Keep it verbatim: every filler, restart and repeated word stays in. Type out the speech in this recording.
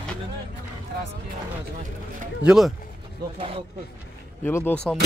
Yılı? doksan dokuz. Yılı doksan.